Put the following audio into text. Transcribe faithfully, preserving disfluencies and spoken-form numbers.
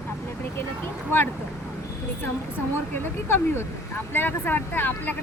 आपल्याकडे केलं की वाढतं, सम- समोर केलं की कमी होतं. आपल्याला कसं वाटतं, आपल्याकडे.